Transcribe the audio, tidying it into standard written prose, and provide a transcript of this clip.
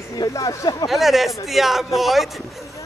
Elereszti ám majd!